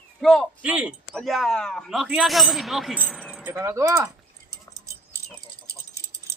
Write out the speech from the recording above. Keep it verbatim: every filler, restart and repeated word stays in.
કયો? કી? અલ્યા. નોખી આખે બધી નોખી. એ તારા તો.